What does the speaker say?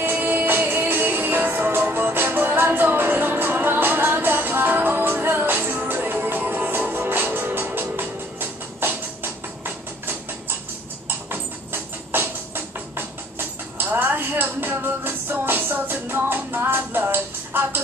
So don't forget what I told you, don't come around. I got my own hell to raise. I have never been so insulted in all my life. I could.